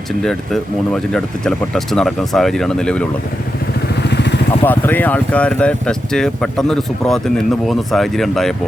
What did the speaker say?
ബാച്ചിന്റെ അടുത്ത്, 3 ബാച്ചിന്റെ അടുത്ത് ചിലപ്പോൾ ടെസ്റ്റ് നടക്കുന്ന സാഹചര്യമാണ് നിലവിലുള്ളത്. അപ്പോൾ അത്രയും ആൾക്കാരുടെ ടെസ്റ്റ് പെട്ടെന്നൊരു സുപ്രഭാതത്തിൽ നിന്ന് പോകുന്ന സാഹചര്യം ഉണ്ടായപ്പോൾ.